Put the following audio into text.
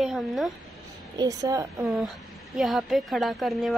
हम ना ऐसा यहाँ पे खड़ा करने।